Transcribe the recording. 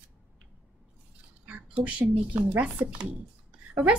Our potion making recipe. A